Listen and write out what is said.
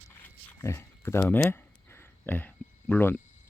그 다음에 물론.